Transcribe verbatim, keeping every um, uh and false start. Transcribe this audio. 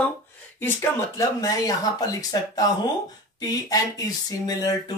इसका मतलब मैं यहां पर लिख सकता हूं P N is similar to.